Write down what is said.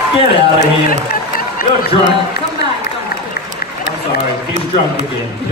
Get out of here. You're drunk. Come back, come back. I'm sorry, he's drunk again.